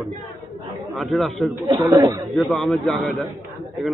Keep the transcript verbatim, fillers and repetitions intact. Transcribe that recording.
আঠের রাস্তায় চলে কম, যেহেতু আমের জায়গাটা এখানে।